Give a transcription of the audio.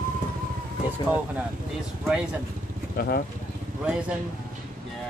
This coconut, this raisin. Raisin. Yeah.